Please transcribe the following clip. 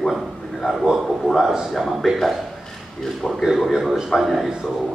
Bueno, en el argot popular se llaman becas, y es porque el gobierno de España hizo